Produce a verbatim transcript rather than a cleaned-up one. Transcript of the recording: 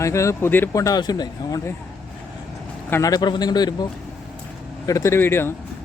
എനിക്ക് പുതിയൊരു പോകേണ്ട ആവശ്യമുണ്ടായി. അതുകൊണ്ട് കണ്ണാടിപ്പറമ്പ് ഇങ്ങോട്ട് വരുമ്പോൾ എടുത്തൊരു വീഡിയോ ആണ്.